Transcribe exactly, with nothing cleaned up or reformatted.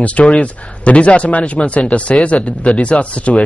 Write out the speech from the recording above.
Stories. The Disaster Management Center says that the disaster situation.